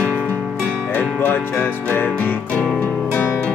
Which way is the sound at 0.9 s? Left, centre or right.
Left.